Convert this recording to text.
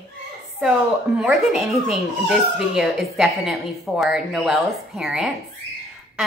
So more than anything, this video is definitely for Noelle's parents.